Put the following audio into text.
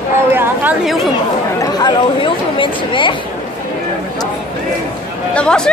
Oh ja, er gaan al heel veel mensen weg. Dat was het.